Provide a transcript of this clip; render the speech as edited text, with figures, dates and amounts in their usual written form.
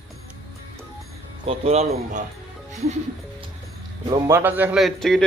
কতটা লম্বা, লম্বাটা দেখলে এর থেকে।